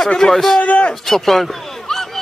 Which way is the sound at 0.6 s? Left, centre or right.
Left.